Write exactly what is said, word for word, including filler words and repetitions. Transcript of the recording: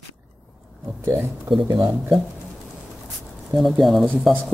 Ok, quello che manca. Piano piano lo si fa.